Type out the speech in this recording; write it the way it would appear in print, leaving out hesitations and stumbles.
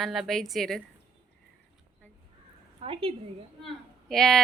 ಅಲ್ಲ ಬೈಚೇರು. ಹಾಕಿದ್ರೆ ಈಗ.